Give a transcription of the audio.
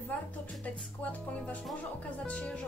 Warto czytać skład, ponieważ może okazać się, że